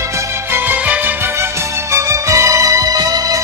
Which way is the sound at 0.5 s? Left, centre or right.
Right.